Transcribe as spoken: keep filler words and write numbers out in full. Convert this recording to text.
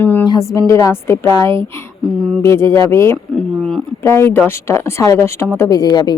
হাজব্যান্ডের আসতে প্রায় বেজে যাবে প্রায় দশটা, সাড়ে দশটা মতো বেজে যাবে।